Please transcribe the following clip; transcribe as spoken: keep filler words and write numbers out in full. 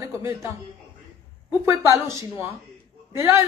Combien de temps? Vous pouvez parler aux Chinois. Déjà,